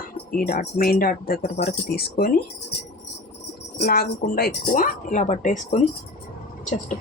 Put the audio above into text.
ఈ dot main dot దగ్గర వరకు తీసుకొని లాగకుండా ఎక్కువ ఇలా పట్టేసుకొని చెస్ట్.